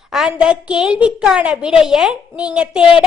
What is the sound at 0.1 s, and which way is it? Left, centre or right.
A woman's voice, centre.